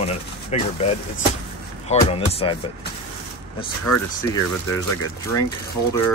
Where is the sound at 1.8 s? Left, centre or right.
Centre.